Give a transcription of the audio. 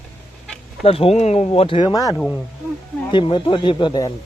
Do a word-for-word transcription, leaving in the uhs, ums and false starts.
แล้วถุงบ่ถือมาถุง ทิ่มไว้ตัวทิ่มตัวแดน